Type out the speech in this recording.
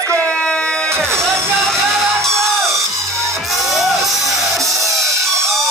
Go!